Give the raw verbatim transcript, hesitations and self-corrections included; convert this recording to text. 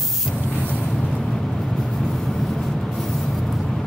(no speech)